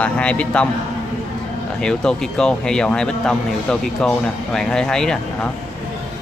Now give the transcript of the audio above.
Hai bít tông hiệu Tokiko, heo dầu hai bít tông hiệu Tokiko nè, các bạn có thể thấy nè đó.